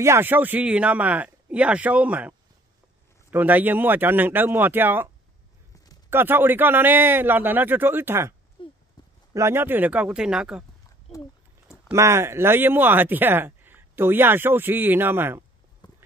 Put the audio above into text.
Yaj Saub Siv Yis no mas, Yaj Saub mas, tus ntawd yeej muaj cov neeg dawb muag thiab. Koj txhob ua li koj no ne, los ntawm no tsuag tsuag wb tham. Los nyob twj ywm ntawm koj kuv thiaj hnav koj. Mas lawv yeej muaj hais tias tus Yaj Saub Siv Yis no mas.